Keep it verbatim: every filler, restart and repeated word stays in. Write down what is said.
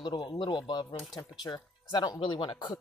A little, a little above room temperature, 'cause I don't really wanna cook.